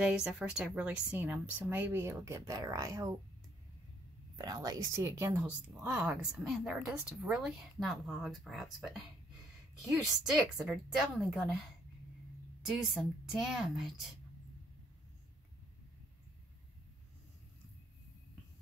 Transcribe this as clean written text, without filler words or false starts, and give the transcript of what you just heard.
Today's the first I've really seen them, so maybe it'll get better, I hope. But I'll let you see again those logs. Man, they're just really, not logs perhaps, but huge sticks that are definitely going to do some damage.